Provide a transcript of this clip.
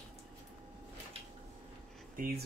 These